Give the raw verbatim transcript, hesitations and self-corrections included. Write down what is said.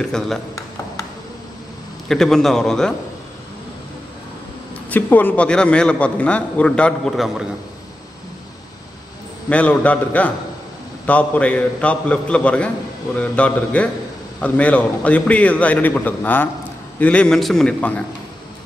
இருக்குது. அதில் எட்டு பின் தான் வரும். அது சிப்பு வந்து பார்த்தீங்கன்னா மேலே பார்த்தீங்கன்னா ஒரு டாட் போட்டிருக்காங்க பாருங்க. மேலே ஒரு டாட் இருக்கா? டாப் ரை டாப் லெஃப்ட்டில் பாருங்கள், ஒரு டாட் இருக்குது, அது மேலே வரும். அது எப்படி இதை ஐடென்டிஃபை பண்ணுறதுன்னா இதுலேயே மென்ஷன் பண்ணியிருப்பாங்க.